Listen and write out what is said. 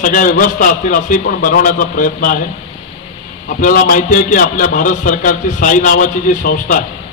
सगळ्या व्यवस्था असतील असेही पण बनवण्याचा प्रयत्न आहे. आपल्याला माहिती आहे की आपल्या भारत सरकारची साई नावाची जी संस्था आहे.